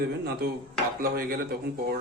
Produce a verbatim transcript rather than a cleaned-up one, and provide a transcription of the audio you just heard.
দেবেন, না তো পাতলা হয়ে গেলে তখন পরোটা।